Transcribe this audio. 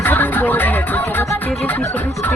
বড় ভাই, যারা স্টেজের পিছনে।